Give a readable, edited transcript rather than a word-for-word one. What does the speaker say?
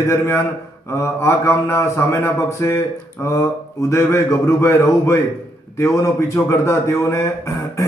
દરમિયાન આ કામના સામેના પક્ષે ઉદયભાઈ ગભરુભાઈ રઘુભાઈ તેઓનો પીછો કરતા તેઓને.